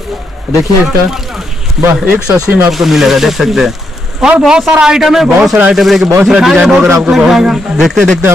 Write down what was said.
देखिए इसका, वाह, 180 में आपको मिलेगा, देख सकते हैं। और बहुत सारा आइटम है, बहुत सारा आइटम है, बहुत सारा डिजाइन वगैरह आपको बहुत देखते देखते।